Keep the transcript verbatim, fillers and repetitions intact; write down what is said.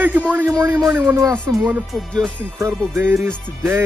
Hey, good morning, good morning, good morning. What an awesome, wonderful, just incredible day it is today.